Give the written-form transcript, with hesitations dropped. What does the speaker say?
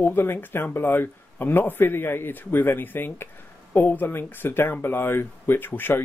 All the links down below. I'm not affiliated with anything. All the links are down below, which will show